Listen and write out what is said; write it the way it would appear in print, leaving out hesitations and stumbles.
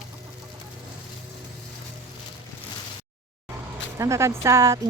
Saan kakabsat?